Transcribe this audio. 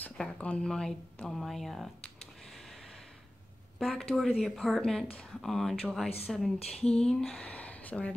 Back on my back door to the apartment on July 17. So I have